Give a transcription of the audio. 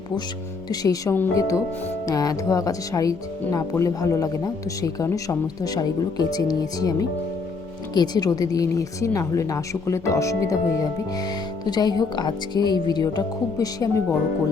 উপোস, তো সেই সঙ্গে তো ধোয়া কাচা শাড়ি না পরলে ভালো লাগে না। তো সেই কারণে সমস্ত শাড়িগুলো কেচে নিয়েছি আমি, কেচে রোদে দিয়ে নিয়েছি, না হলে না শুকোলে তো অসুবিধা হয়ে যাবে। তো যাই হোক, আজকে এই ভিডিওটা খুব বেশি আমি বড় করলাম।